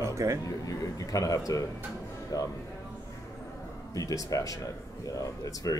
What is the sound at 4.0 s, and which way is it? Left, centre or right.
Speech, left.